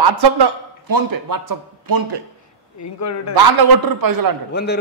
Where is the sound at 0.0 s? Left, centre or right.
Right.